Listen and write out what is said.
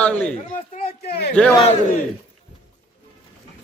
ಆಗಲಿ, ಜಯವಾಗಲಿ.